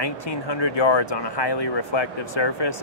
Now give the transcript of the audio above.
1900 yards on a highly reflective surface.